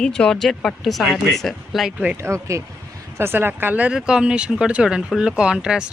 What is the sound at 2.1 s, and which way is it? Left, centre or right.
Speech, right.